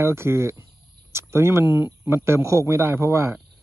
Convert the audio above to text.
ก็คือ ตัวนี้มันเติมโคกไม่ได้เพราะว่า